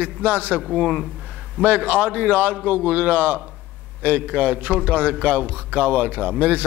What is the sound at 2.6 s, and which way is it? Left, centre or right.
A man's voice, right.